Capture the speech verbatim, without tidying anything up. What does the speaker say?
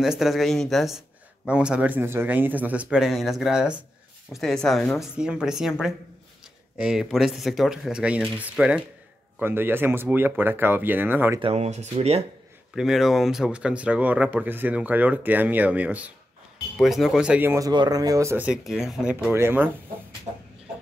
Nuestras gallinitas, vamos a ver si nuestras gallinitas nos esperan en las gradas. Ustedes saben, ¿no? Siempre, siempre, eh, por este sector las gallinas nos esperan. Cuando ya hacemos bulla, por acá vienen, ¿no? Ahorita vamos a subir ya. Primero vamos a buscar nuestra gorra porque está haciendo un calor que da miedo, amigos. Pues no conseguimos gorra, amigos, así que no hay problema.